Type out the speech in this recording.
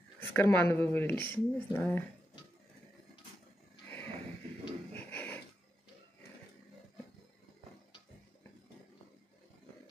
С кармана вывалились. Не знаю.